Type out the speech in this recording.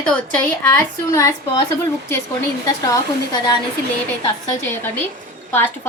అయితే వచ్చాయి. As soon as possible book చేసుకోండి. ఇంత స్టాక్ ఉంది కదా అనేసి లేట్ అయితే అస్సలు చేయకండి. ఫాస్ట్.